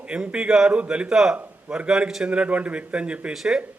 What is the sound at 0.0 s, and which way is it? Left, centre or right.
A man's voice, right.